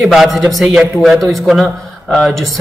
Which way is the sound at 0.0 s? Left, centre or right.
Centre.